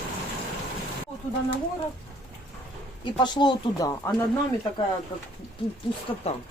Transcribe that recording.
Вот туда на город и пошло туда. А над нами такая как пустота.